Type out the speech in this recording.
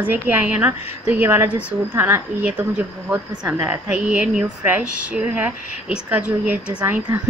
मज़े के आए हैं ना। तो ये वाला जो सूट था ना, ये तो मुझे बहुत पसंद आया था। ये न्यू फ्रेश है, इसका जो ये डिज़ाइन था।